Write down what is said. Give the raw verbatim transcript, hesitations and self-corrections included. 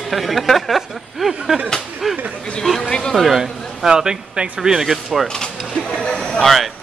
Anyway, well, thank, thanks for being a good sport. All right.